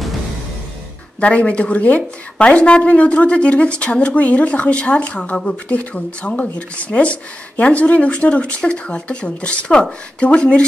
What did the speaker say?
Дараагийн мэдээ хүргэе. Баяр наадмын өдрүүдэд иргэд чанаргүй эрүүл ахуйн шаардлага хангаагүй бүтээгдэхүүн сонгон хэрэглэснээс янз бүрийн өвчнөр өвчлөх тохиолдол өндөрсдөг. Тэгвэл.